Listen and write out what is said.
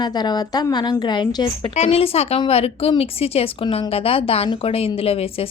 తర్వాత మనం గ్రైండ్ చేసి పెట్టుకుని సగం వరకు మిక్సీ చేసుకున్నాం కదా, దాన్ని కూడా ఇందులో వేసేసుకుందాం.